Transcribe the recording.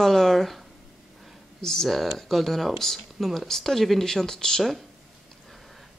Color z Golden Rose numer 193.